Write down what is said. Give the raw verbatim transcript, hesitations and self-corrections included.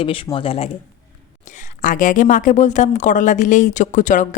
বেশ মজা লাগে। আগে আগে মাকে বলতাম করলা দিলেই চক্ষু চড়ক।